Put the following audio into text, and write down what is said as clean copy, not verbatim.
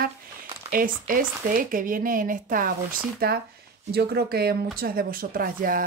Es este que viene en esta bolsita. Yo creo que muchas de vosotras ya